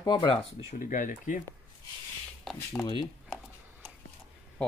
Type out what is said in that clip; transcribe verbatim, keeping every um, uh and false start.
O abraço. Deixa eu ligar ele aqui. Continua aí. Ó,